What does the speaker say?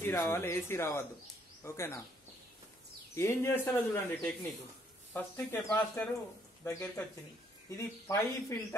రావాలి, ఏసీ రావద్దు. ఓకేనా? ఏం చేస్తారో చూడండి technique. First capacitor దగ్గరికి వచ్చింది. ఇది పై ఫిల్టర్.